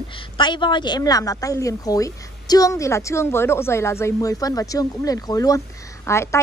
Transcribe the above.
Tay voi thì em làm là tay liền khối. Chương thì là chương với độ dày là dày 10 phân và chương cũng liền khối luôn. Đấy, tay.